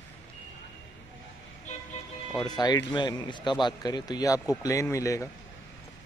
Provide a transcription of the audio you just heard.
और साइड में इसका बात करें तो ये आपको प्लेन मिलेगा।